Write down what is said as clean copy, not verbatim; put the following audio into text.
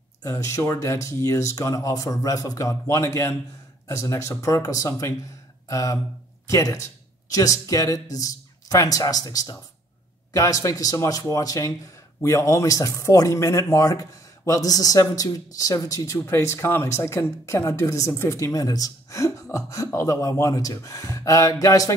sure that he is going to offer Wrath of God 1 again as an extra perk or something. Get it. Just get it. It's fantastic stuff. Guys, thank you so much for watching. We are almost at 40-minute mark. Well, this is 72 page comics. I cannot do this in 50 minutes, although I wanted to. Guys, thank